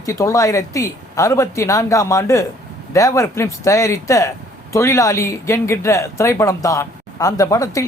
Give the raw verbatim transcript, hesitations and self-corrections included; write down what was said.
தொள்ளாயிரத்தி அறுபத்தி நான்காம் ஆண்டு தேவர் பிலிம்ஸ் தயாரித்த தொழிலாளி என்கின்ற திரைப்படம்தான். அந்த படத்தில்.